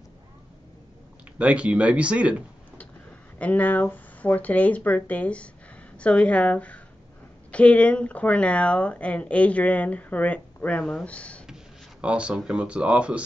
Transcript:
Thank you. You may be seated. And now for today's birthdays. So we have Caden Cornell and Adrian Ramos. Awesome. Come up to the office.